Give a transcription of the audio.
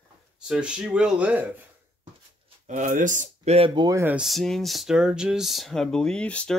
So she will live. This bad boy has seen Sturgis, I believe.